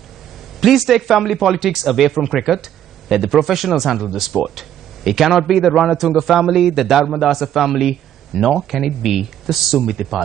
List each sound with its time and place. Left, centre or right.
0.6 s speech: centre